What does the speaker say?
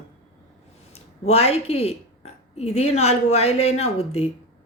వాయికి ఇది 4 వాయిలైనా అవుద్ది.